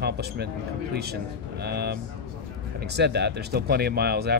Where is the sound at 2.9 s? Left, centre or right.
Right.